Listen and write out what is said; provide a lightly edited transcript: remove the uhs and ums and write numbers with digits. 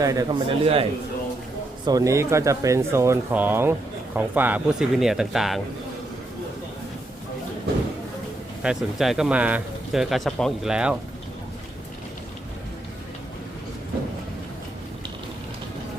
อยๆเดินเข้ามาเรื่อยๆ โซนนี้ก็จะเป็นโซนของฝากผู้ souvenir ต่างๆ ใครสนใจก็มาเจอกาชาปองอีกแล้ว